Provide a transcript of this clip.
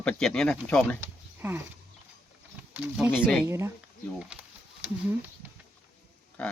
87เนี้ยนะผมชอบนะ ค่ะ เพราะมีเลข สวยอยู่เนาะ อยู่ อือฮึ